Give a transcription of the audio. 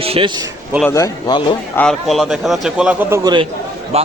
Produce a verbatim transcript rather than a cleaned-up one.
শেষ বলা যায় ভালো। আর কলা দেখা যাচ্ছে, কলা কত করে?